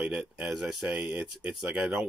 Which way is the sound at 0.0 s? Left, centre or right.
Centre.